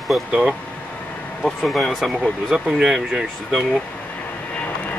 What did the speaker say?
Do posprzątania samochodu. Zapomniałem wziąć z domu.